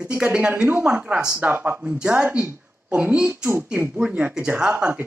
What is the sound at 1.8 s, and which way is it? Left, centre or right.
Speech, centre.